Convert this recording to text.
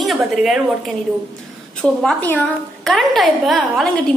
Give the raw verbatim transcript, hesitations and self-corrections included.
நீங்கள் பார்த்துருக்காரு what can you do. So இப்போ பார்த்தீங்கன்னா கரண்ட்டாக இப்போ ஆலங்கட்டி.